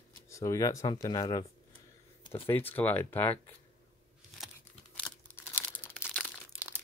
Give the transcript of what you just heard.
So we got something out of the Fates Collide pack.